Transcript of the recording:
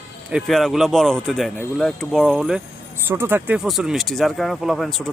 এই পেয়ারাগুলো বড় হতে দেয় না। এগুলো একটু বড় হলে ছোট থাকতেই প্রচুর মিষ্টি, যার কারণে পোলাপাইন ছোট।